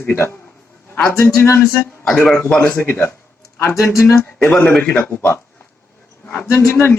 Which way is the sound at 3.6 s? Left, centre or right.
Left.